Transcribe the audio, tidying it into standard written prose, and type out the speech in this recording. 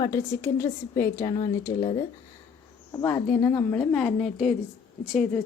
Butter chicken recipe ആയിട്ടാണ് വന്നിട്ടുള്ളത്. അപ്പോൾ ആദ്യം തന്നെ നമ്മൾ മാരിനേറ്റ് ചെയ്ത്.